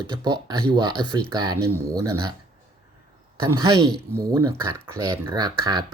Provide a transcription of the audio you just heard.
เฉพาะอหิวาแอฟริกาในหมูนั่นฮะ ทำให้หมูเนี่ยขาดแคลนราคา